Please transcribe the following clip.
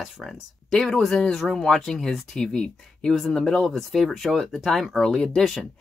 Friends. David was in his room watching his TV. He was in the middle of his favorite show at the time, Early Edition.